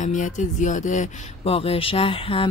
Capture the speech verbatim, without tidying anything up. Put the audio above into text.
جمعیت زیاد باغ شهر هم.